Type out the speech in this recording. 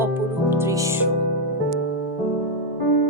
অপরূপ দৃশ্য।